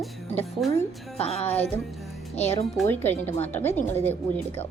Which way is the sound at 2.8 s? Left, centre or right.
Centre.